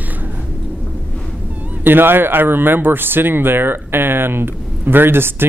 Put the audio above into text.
You know, I remember sitting there and very distinctly.